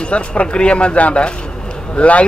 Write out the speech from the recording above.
Sir प्रक्रियामा जाँदा।